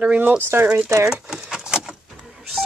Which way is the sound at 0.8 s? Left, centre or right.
Centre.